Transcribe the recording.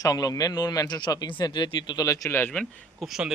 সংলগ্নে নূর mansion shopping সেন্টারে তৃতীয়তলায় চলে আসবেন। খুব সুন্দর।